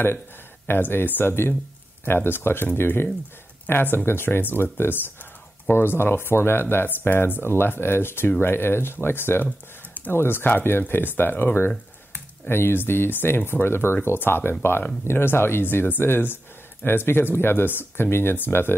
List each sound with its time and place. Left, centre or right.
0.7 s speech: left